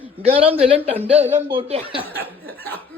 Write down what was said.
गरम झाले आणि थंड झाले बोटे.